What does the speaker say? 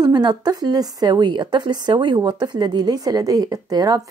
من الطفل السوي. الطفل السوي هو الطفل الذي ليس لديه اضطراب.